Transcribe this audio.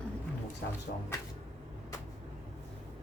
632.